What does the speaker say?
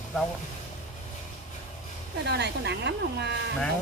Đâu? Cái đôi này có nặng lắm không? Nặng.